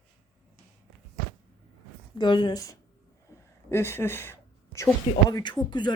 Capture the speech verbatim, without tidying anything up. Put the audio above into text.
Gördünüz. Üf üf. Çok abi çok güzel.